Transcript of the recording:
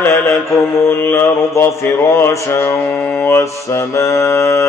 لكم الأرض فراشا والسماء.